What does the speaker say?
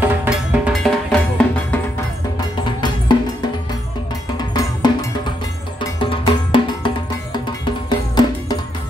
(no speech)